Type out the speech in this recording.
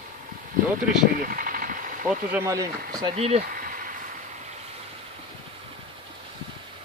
И вот решили. Вот уже маленько посадили.